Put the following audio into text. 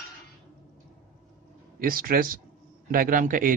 इस stress diagram का।